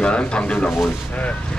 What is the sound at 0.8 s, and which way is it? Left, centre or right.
Speech, left.